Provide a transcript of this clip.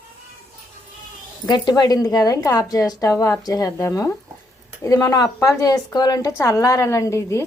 గట్టి పడింది కదా, ఇంకా స్టవ్ ఆఫ్ చేసేద్దాము. ఇది మనం అప్పాలు చేసుకోవాలంటే చల్లారాలండి. ఇది.